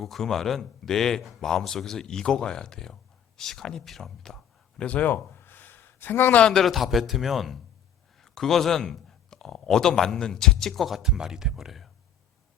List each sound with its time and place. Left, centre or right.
0.0 s speech: centre
4.8 s a sound: left
6.4 s speech: centre
6.7 s speech: centre